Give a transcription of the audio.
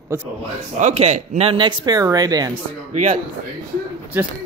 Okay, now next pair of Ray-Bans. We got just.